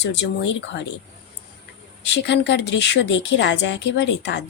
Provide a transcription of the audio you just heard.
আশ্চর্যময়ীর ঘরে। সেখানকার দৃশ্য দেখে রাজা একেবারে তাজ্জব।